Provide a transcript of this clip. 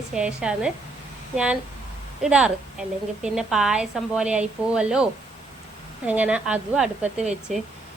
ശേഷമാണ് ഞാൻ ഇടാറ്. അല്ലെങ്കിൽ പിന്നെ പായസം പോലെ ആയി പോവല്ലോ. അങ്ങനെ അതും അടുപ്പത്ത് വെച്ച്.